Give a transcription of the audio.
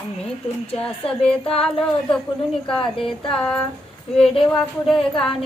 मी तुमच्या सभेत आलो, ढकलून का देता? वेडे वाकुडे गाणे.